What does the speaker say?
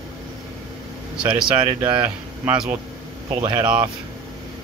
So I decided might as well pull the head off.